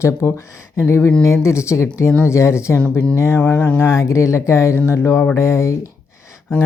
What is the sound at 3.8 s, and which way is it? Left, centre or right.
Speech, left.